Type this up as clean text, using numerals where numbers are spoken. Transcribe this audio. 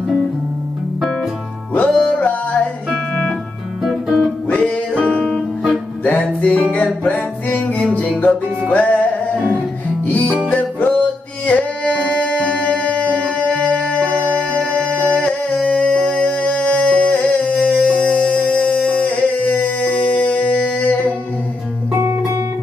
Alright, well, dancing and prancing in Jingle Bell Square, in the frosty air.